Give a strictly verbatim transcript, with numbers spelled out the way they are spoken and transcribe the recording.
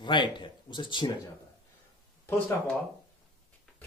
Right है, उसे छीना जाता है। First of all.